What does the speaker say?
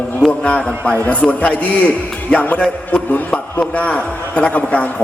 ล่วงหน้ากันไปนะส่วนใครที่ยังไม่ได้อุดหนุนบัตรล่วงหน้าคณะกรรมการของ